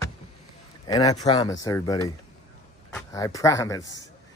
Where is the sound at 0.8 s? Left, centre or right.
Centre.